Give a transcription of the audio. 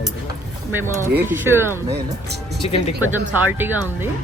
మేము fish chicken కొంచెం సాల్టీగా ఉంది.